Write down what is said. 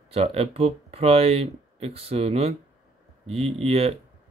자, f prime x는 2e의